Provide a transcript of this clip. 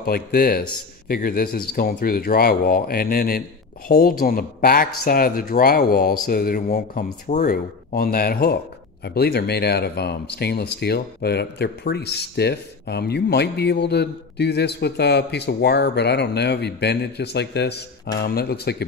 Like this. Figure this is going through the drywall, and then it holds on the back side of the drywall so that it won't come through on that hook. I believe they're made out of stainless steel, but they're pretty stiff. You might be able to do this with a piece of wire, but I don't know if you bend it just like this. That looks like you